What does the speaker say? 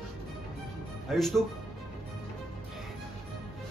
Ayos to.